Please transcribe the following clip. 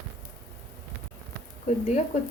కొద్దిగా.